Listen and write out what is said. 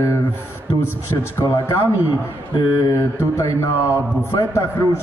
Tu z przedszkolakami, tutaj na bufetach różnych.